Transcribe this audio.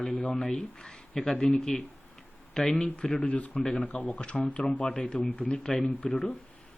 ఖాళీలుగా ఉన్నాయి. ఇక దీనికి ట్రైనింగ్ పీరియడ్ చూసుకుంటే కనుక ఒక సంవత్సరం పాటు అయితే ఉంటుంది ట్రైనింగ్ పీరియడ్.